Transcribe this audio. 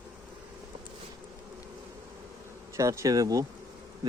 Çerçeve bu.